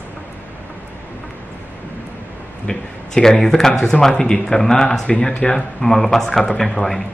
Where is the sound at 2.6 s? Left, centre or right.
Centre.